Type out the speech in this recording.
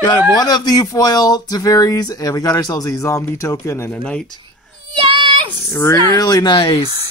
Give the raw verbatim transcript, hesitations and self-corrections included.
Got one of the foil Teferis, and we got ourselves a zombie token and a knight. Yes! Really nice.